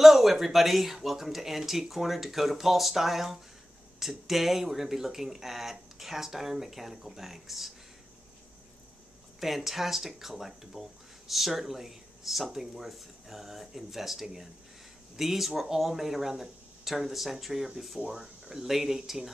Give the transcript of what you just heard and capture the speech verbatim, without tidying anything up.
Hello everybody, welcome to Antique Corner, Dakota Paul style. Today we're going to be looking at cast iron mechanical banks. Fantastic collectible, certainly something worth uh, investing in. These were all made around the turn of the century or before, late eighteen hundreds.